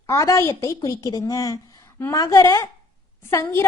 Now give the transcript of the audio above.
ஆதாயத்தை குறிக்குதுங்க. மகர.